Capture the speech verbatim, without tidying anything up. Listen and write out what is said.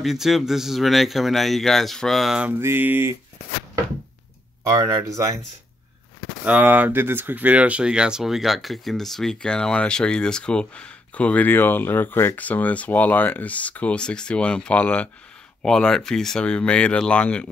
YouTube, this is Renee coming at you guys from the R and R Designs. Uh, I did this quick video to show you guys what we got cooking this week, and I want to show you this cool, cool video real quick. Some of this wall art, this cool sixty-one Impala wall art piece that we made along.